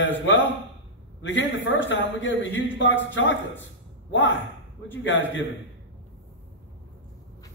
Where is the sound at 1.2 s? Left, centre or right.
Left.